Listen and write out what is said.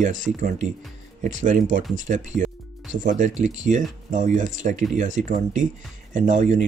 ERC20. It's very important step here. So for that, click here. Now you have selected ERC20, and now you need